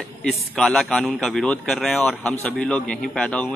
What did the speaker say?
इस काला कानून का विरोध कर रहे हैं और हम सभी लोग यहीं पैदा हुए।